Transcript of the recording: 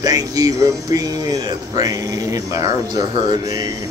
Thank you for being a friend. My arms are hurting.